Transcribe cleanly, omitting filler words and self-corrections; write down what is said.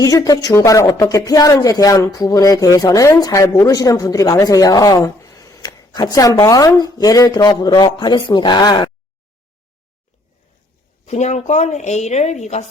2주택 중과를 어떻게 피하는지에 대한 부분에 대해서는 잘 모르시는 분들이 많으세요. 같이 한번 예를 들어 보도록 하겠습니다. 분양권 A를 B가